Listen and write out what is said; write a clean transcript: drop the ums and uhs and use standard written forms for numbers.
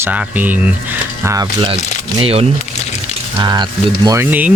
Sa aking vlog ngayon. At good morning.